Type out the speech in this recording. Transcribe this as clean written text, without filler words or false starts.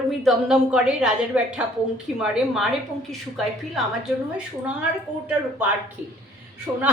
দমদম করে, রাজার ব্যাটা পঙ্খী মারে, মারে পঙ্খী শুকায় ফিল, আমার জন্য হয় সোনার কৌটা রূপার খিল। সোনা।